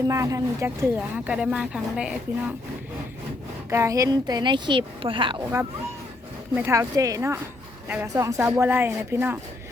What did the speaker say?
มาทางนี้จักเถื่อก็ได้มาครั้งแรกพี่น้อง ก็เห็นแต่ในคลิปพ่อเฒ่ากับ แม่เฒ่าเจเนาะแล้วก็ส่องสาวบัวไลนะพี่น้อง.